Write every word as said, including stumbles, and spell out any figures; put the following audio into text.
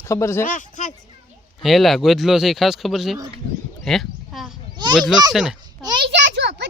ખબર છે? હેલા, ગોધલો છે એ ખાસ ખબર છે? હે, ગોધલો જ છે ને?